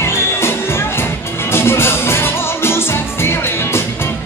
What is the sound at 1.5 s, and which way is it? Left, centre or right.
Music, left.